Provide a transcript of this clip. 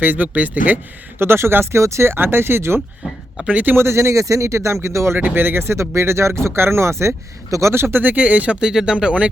Facebook page থেকে। তো দর্শক, আজকে হচ্ছে 28শে জুন। আপনারা ইতিমধ্যে জেনে গেছেন ইটের দাম কিন্তু অলরেডি বেড়ে গেছে। তো বেড়ে যাওয়ার কিছু কারণও আছে। তো গত সপ্তাহ থেকে এই সপ্তাহে ইটের দামটা অনেক।